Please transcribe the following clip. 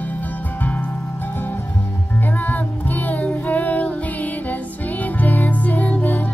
And I'm getting her lead as we dance in the